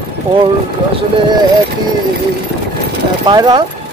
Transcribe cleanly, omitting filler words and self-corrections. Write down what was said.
ওর আসলে একটি পায়রা।